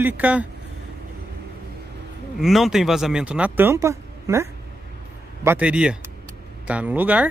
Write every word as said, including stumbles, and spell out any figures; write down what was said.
Não tem vazamento na tampa, né? Bateria tá no lugar.